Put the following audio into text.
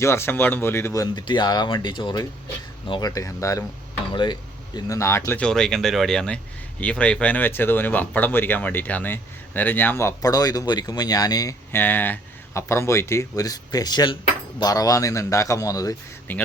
5 വർഷം പാടും പോലും ഇത് വെന്തിട്ട് ആകാൻ വേണ്ടി ചോറ് നോക്കട്ടെ. എന്തായാലും നമ്മൾ ഇന്ന് നാട്ടിലെ ചോറ് കഴിക്കേണ്ട പരിപാടിയാണ്. ഈ ഫ്രൈ പാൻ വെച്ചത് ഓന് പപ്പടം പൊരിക്കാൻ വേണ്ടിയിട്ടാണ്. അന്നേരം ഞാൻ പപ്പടവും ഇതും പൊരിക്കുമ്പോൾ ഞാൻ അപ്പുറം പോയിട്ട് ഒരു സ്പെഷ്യൽ വറവാണ് ഇന്ന് ഉണ്ടാക്കാൻ പോകുന്നത്. നിങ്ങൾ.